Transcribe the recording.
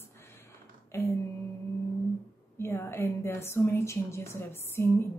And yeah, and there are so many changes that I've seen in